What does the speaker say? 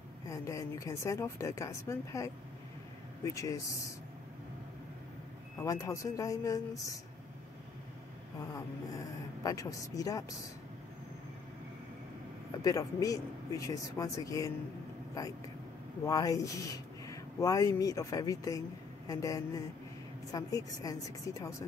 And then you can send off the Guardsman pack, which is 1,000 diamonds, a bunch of speed ups, a bit of meat, which is once again like why meat of everything, and then some eggs and 60,000.